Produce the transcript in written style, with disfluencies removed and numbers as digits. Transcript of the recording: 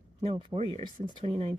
No, 4 years, since 2019.